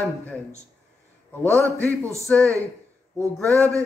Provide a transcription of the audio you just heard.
Pens. A lot of people say, well, grab it.